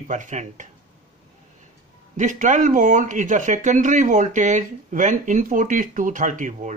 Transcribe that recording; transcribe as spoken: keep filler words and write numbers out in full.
percent. This twelve volt is the secondary voltage when input is two thirty volt.